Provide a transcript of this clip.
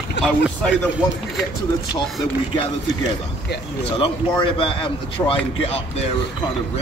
I would say that once we get to the top, then we gather together. Yeah. So don't worry about having to try and get up there at kind of.